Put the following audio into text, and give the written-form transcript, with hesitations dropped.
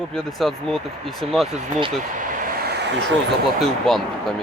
150 злотих і 17 злотих пішов, заплатив банку. Там.